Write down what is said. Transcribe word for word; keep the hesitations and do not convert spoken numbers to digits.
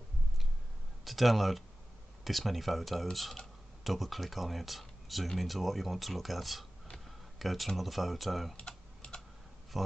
To download this many photos, double click on it, zoom into what you want to look at, go to another photo, find